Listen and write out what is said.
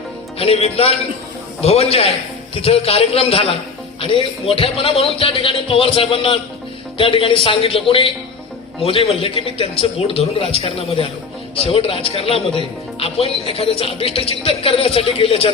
आणि विज्ञान भवन जे आहे तिथं कार्यक्रम झाला आणि मोठ्यापणा म्हणून त्या ठिकाणी पवार साहेबांना त्या ठिकाणी सांगितलं. कोणी? मोदी म्हणले की मी त्यांचं बोट धरून राजकारणामध्ये आलो. शेवट राजकारणामध्ये आपण एखाद्याचं अभिष्ट चिंतन करण्यासाठी गेल्याच्या.